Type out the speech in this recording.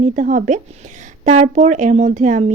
নিতে হবে। তারপর এর মধ্যে আমি